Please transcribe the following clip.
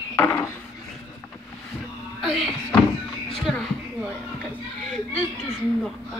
Okay, so I'm just gonna roll it because this does not.